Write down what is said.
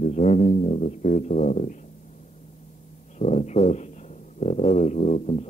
Discerning of the spirits of others. So I trust that others will consider.